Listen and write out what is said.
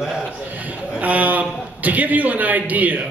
To give you an idea